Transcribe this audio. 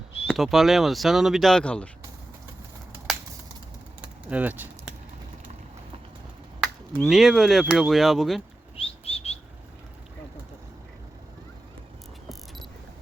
Toparlayamadı. Sen onu bir daha kaldır. Evet. Niye böyle yapıyor bu ya bugün?